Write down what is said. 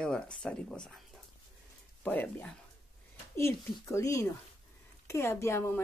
E ora sta riposando. Poi abbiamo il piccolino che abbiamo.